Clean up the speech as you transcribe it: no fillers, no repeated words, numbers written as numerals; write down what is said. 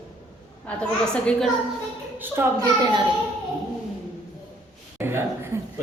आता बघा, सगळीकडे स्टॉप घेत येणार आहे.